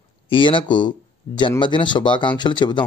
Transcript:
ఈయనకు జన్మదిన శుభాకాంక్షలు చెబుదాం.